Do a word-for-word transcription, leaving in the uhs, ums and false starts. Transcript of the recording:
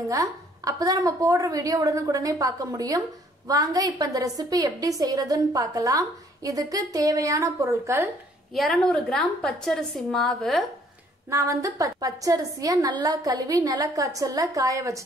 அப்பதான் நம்ம போடுற வீடியோ உடனுக்குடனே பார்க்க முடியும். வாங்க இப்ப இந்த ரெசிபி எப்படி செய்யறதுன்னு பார்க்கலாம். இதுக்கு தேவையான பொருட்கள் இருநூறு கிராம் பச்சரிசி மாவு. நான் வந்து பச்சரிசியை நல்லா கழுவி நிலக்காய்ச்சல்ல காய வச்சு.